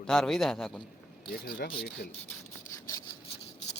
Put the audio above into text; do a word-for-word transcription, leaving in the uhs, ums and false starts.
ધાર વહી જાય સાકુન. હેઠળ રાખો, હેઠળ.